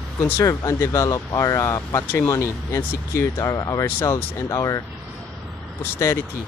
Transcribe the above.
Conserve and develop our patrimony and secure to ourselves and our posterity.